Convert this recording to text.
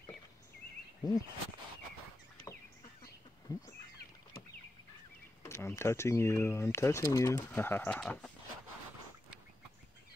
I'm touching you, I'm touching you. Ha ha ha ha.